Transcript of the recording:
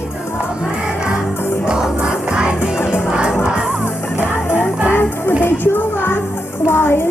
Помахай мені папа. Тепер буде чувак, хваю.